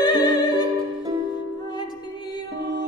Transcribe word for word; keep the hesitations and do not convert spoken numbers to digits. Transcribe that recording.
And the